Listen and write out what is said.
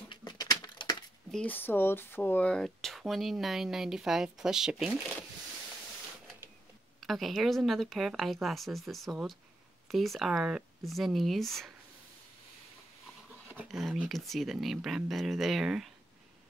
These sold for $29.95 plus shipping. Okay, here's another pair of eyeglasses that sold. These are Zennies. You can see the name brand better there.